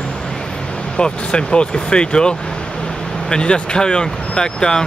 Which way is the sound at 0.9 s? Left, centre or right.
Left.